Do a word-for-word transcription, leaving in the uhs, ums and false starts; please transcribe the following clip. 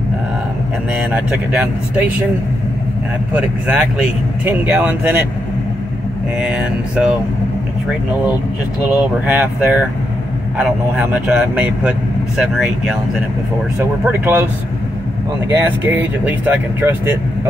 Um, and then I took it down to the station and I put exactly ten gallons in it. And so it's reading a little, just a little over half there. I don't know how much I may have put seven or eight gallons in it before. So we're pretty close on the gas gauge. At least I can trust it.